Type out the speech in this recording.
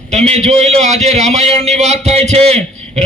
તમે જોઈ લો, આજે રામાયણની વાત થાય છે.